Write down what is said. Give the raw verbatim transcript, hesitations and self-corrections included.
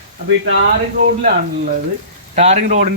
അപ്പോൾ ഈ tarring റോഡിലാണുള്ളത്. Tarring റോഡിന്റെ.